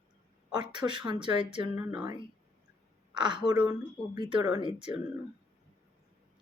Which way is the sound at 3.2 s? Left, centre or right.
Centre.